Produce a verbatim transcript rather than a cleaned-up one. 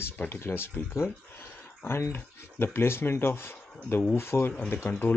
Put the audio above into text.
Particular speaker, and the placement of the woofer and the control.